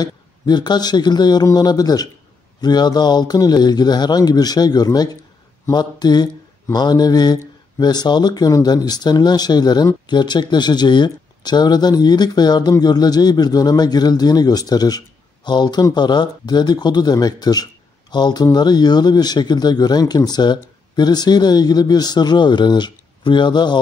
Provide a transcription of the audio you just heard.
Birkaç şekilde yorumlanabilir. Rüyada altın ile ilgili herhangi bir şey görmek, maddi, manevi ve sağlık yönünden istenilen şeylerin gerçekleşeceği, çevreden iyilik ve yardım görüleceği bir döneme girildiğini gösterir. Altın para dedikodu demektir. Altınları yığılı bir şekilde gören kimse birisiyle ilgili bir sırrı öğrenir. Rüyada